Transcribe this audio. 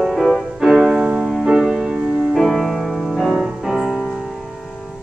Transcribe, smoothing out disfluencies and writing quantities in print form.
(no speech)